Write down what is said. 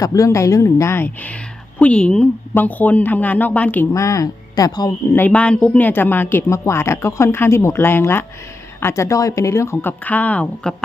กับเรื่องใดเรื่องหนึ่งได้ ผู้หญิงบางคนทำงานนอกบ้านเก่งมาก แต่พอในบ้านปุ๊บเนี่ยจะมาเก็บมากวาดอะก็ค่อนข้างที่หมดแรงละ อาจจะด้อยไปในเรื่องของกับข้าวกับ